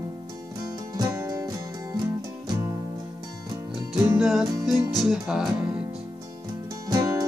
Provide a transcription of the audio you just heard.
I did not think to hide.